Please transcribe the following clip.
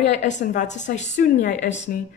Jy is en wat se seisoen jy is nie.